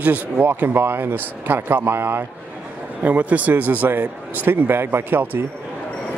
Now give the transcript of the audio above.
Just walking by and this kind of caught my eye. And what this is is a sleeping bag by Kelty.